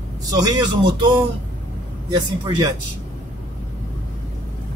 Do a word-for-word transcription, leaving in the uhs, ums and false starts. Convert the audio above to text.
Sorriso, Mutum e assim por diante.